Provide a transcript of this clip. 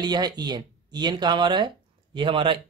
लिया है EN, EN का हमारा है, ये हमारा।